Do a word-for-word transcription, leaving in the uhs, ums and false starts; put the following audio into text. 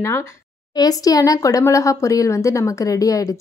டேஸ்டியான குடமிளகா பொரியல் வந்து நமக்கு ரெடி ஆயிடுச்சு.